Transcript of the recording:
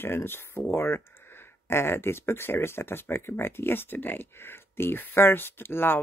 For this book series that I spoke about yesterday, the First Love.